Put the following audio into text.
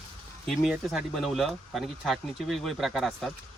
हे मी याच्यासाठी बनवलं कारण की छाटणीचे वेगवेगळे प्रकार असतात.